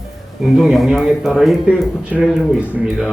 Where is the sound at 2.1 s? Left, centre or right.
Right.